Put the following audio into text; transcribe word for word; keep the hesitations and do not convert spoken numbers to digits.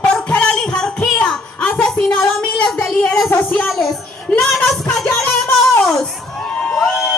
Porque la oligarquía ha asesinado a miles de líderes sociales. ¡No nos callaremos!